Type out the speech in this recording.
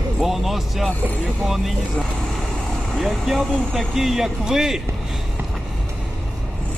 Богоносця, якого нині як я був такий, як ви.